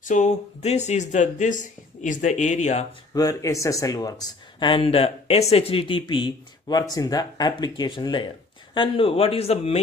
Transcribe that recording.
So this is the area where SSL works, and SHTTP works in the application layer. And what is the